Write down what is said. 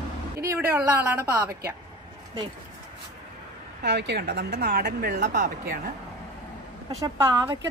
ഇനി ഇവിടെ ഉള്ള ആളാണ് പാവയ്ക്ക. ദേ പാവയ്ക്ക കണ്ടോ, നമ്മുടെ നാടൻ വെള്ള പാവയ്ക്കയാണ്. പക്ഷെ പാവയ്ക്ക